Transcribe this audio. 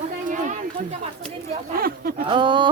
คนจังหวัดสุรินทร์เดียวกัน โอ้